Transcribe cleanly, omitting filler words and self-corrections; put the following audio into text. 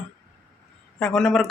এখন আবার।